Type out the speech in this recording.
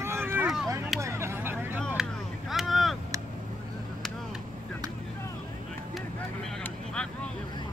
Right away. Right away.